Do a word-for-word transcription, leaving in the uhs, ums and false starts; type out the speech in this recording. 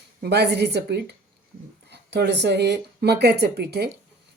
बाजरीचं पीठ, थोडंसं हे मक्याचं पीठ आहे.